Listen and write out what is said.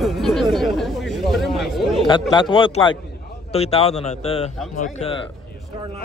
That's worth like 3,000 right there. Okay.